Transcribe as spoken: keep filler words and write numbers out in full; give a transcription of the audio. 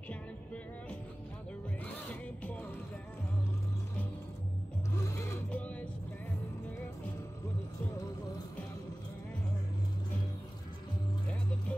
County Fair, and the rain came pouring down. Me and Billy standing there with the silver and the crown. At the